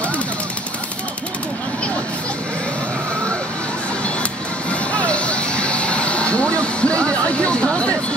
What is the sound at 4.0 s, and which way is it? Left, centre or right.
Music, left.